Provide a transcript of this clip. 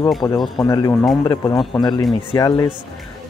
Podemos ponerle un nombre, podemos ponerle iniciales.